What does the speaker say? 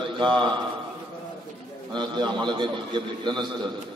का मला ते आम्हाला काही भाग्य भेटलं नसतं.